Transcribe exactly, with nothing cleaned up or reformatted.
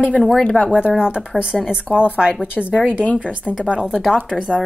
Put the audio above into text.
Even worried about whether or not the person is qualified, which is very dangerous. Think about all the doctors that are